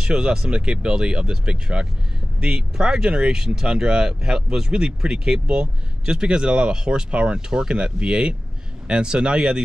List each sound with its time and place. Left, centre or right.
0.0 s speech: right